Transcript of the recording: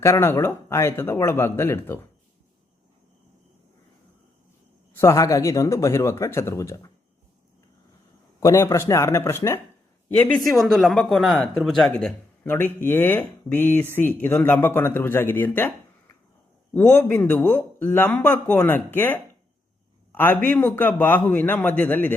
ಕರ್ಣಗಳು ಆಯತದ ಒಳಭಾಗದಲ್ಲಿ ಇರ್ತವೆ. ಸೊ ಹಾಗಾಗಿ ಇದೊಂದು ಬಹಿರ್ವಕ್ರ ಚತುರ್ಭುಜ. ಕೊನೆಯ ಪ್ರಶ್ನೆ, ಆರನೇ ಪ್ರಶ್ನೆ. ABC ಒಂದು ಲಂಬಕೋನ ತ್ರಿಭುಜ ಆಗಿದೆ. ನೋಡಿ, ABC ಇದೊಂದು ಲಂಬಕೋನ ತ್ರಿಭುಜ ಆಗಿದೆಯಂತೆ. ಓ ಬಿಂದುವು ಲಂಬಕೋನಕ್ಕೆ ಅಭಿಮುಖ ಬಾಹುವಿನ ಮಧ್ಯದಲ್ಲಿದೆ.